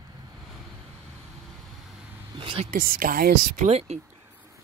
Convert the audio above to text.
Looks like the sky is splitting.